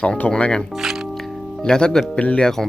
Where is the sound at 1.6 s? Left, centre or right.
Centre.